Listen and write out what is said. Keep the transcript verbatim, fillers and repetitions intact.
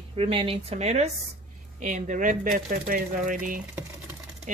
Remaining tomatoes and the red bell pepper is already.